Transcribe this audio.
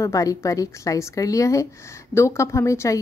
और बारीक बारीक स्लाइस कर लिया है। 2 कप हमें चाहिए।